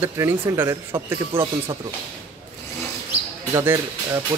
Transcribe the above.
Training সেন্টারের সবথেকে পুরাতন ছাত্র, যাদের।